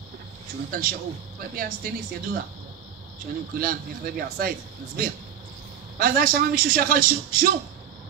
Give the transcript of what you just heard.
שהוא נתן שיעור, רבי אסטניס ידוע. שואלים כולם, איך רבי עשה את זה? נסביר. ואז היה שם מישהו שאכל שום.